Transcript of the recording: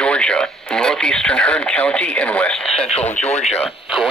Georgia, northeastern Heard County in west central Georgia.